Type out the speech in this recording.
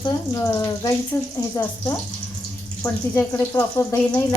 गाईचं ह्याचं असतं, पण तिच्याकडे प्रॉपर दही नाही.